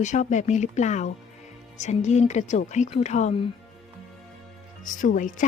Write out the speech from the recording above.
ชอบแบบนี้หรือเปล่า ฉันยื่นกระจกให้ครูทอม สวยจ้ะ